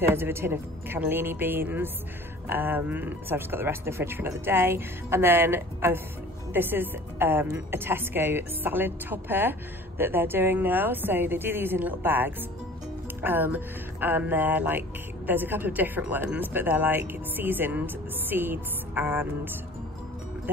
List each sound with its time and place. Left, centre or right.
0.0 s a woman's voice: right